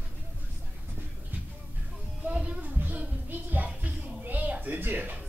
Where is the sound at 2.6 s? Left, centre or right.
Right.